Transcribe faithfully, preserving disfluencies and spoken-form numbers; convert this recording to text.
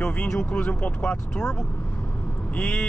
Eu vim de um Cruze um ponto quatro turbo e